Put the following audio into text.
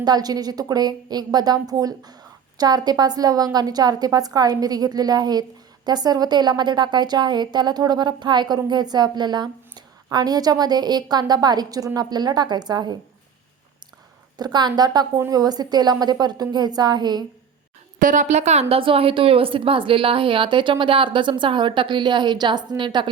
दालचिनीचे तुकडे, एक बदाम फूल, 4 ते 5 लवंग आणि 4 ते 5 काळी मिरी घेतलेल्या आहेत. त्या सर्व तेलामध्ये टाकायच्या आहेत. त्याला थोडंफार फ्राय करून घ्यायचं आहे आपल्याला आणि ह्याच्यामध्ये एक कांदा बारीक चिरून आपल्याला टाकायचा आहे. तर कांदा टाकून व्यवस्थित तेलामध्ये परतून घ्यायचा आहे. तर आपला कांदा जो आहे तो व्यवस्थित भाजलेला आहे. आता याच्यामध्ये अर्धा चमचा हळद टाकलेली आहे, जास्त नाही टाकली.